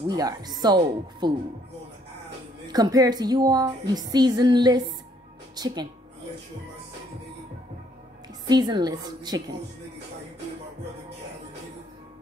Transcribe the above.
We are soul food. Compared to you all, you seasonless chicken. Seasonless chicken.